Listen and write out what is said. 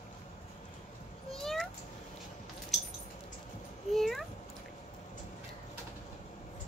Yeah. Yeah.